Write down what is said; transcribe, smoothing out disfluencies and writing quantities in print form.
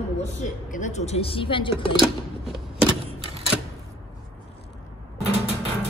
模式，给它煮成稀饭就可以。